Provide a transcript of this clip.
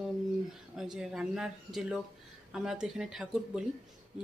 ওই যে রান্নার যে লোক, আমরা তো এখানে ঠাকুর বলি,